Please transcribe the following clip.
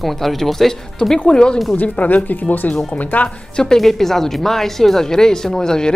Comentários de vocês. Tô bem curioso, inclusive, para ver o que vocês vão comentar. Se eu peguei pesado demais, se eu exagerei, se eu não exagerei.